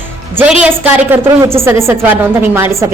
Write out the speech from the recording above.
JDS ಕಾರ್ಯಕರ್ತರು ಹೆಚ್ಚು ಸದಸ್ಯತ್ವ ನೋಂದಣಿ ಮಾಡಿಸಬೇಕು.